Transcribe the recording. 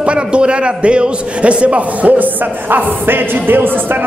Para adorar a Deus. Receba força, a fé de Deus está na